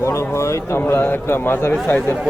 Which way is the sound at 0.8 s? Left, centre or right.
Left.